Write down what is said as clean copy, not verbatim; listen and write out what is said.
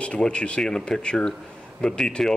Of what you see in the picture, but details.